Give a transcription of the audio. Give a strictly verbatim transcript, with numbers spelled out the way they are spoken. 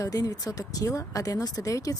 один відсоток тіла, а дев'яносто дев'ять відсотків.